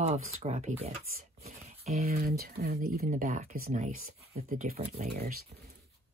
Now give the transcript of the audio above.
Scrappy bits. And even the back is nice with the different layers.